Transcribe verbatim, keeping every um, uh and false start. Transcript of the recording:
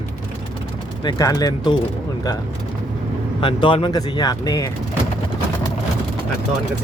ในการเล่นตู้มันก็ ขั้นตอนมันก็สิยากแน่ ขั้นตอนก็